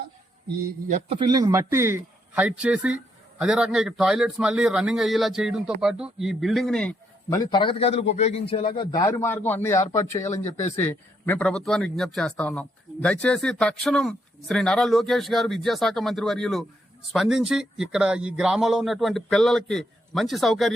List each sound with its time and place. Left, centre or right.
0.9 s a man's voice: centre